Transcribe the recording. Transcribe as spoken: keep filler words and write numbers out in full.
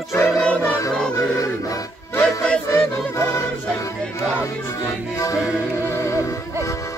Червона калина, нехай згинуть вороженьки на вічні віки.